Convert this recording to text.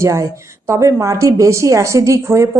যায়। তবে মাটি বেশি অ্যাসিডিক হয়ে।